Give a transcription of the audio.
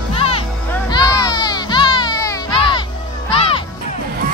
Hey! Hey! Hey! Hey!